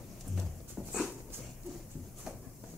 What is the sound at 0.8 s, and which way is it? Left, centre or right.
Dog, centre.